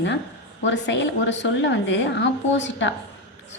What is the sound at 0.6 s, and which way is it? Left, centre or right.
A woman's voice, left.